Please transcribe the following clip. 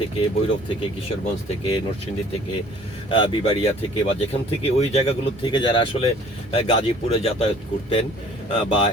থেকে, ভৈরব থেকে, কিশোরগঞ্জ থেকে, নরসিংদী থেকে, বিবাড়িয়া থেকে বা যেখান থেকে ওই জায়গাগুলো থেকে যারা আসলে গাজীপুরে যাতায়াত করতেন বা